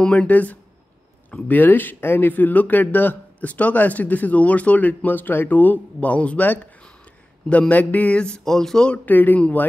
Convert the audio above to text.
Movement is bearish, and if you look at the stochastic, this is oversold. It must try to bounce back. The MACD is also trading wide.